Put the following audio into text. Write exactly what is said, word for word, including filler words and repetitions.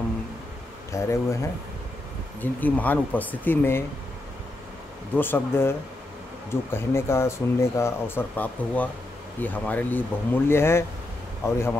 हम ठहरे हुए हैं, जिनकी महान उपस्थिति में दो शब्द जो कहने का, सुनने का अवसर प्राप्त हुआ, ये हमारे लिए बहुमूल्य है और ये हम।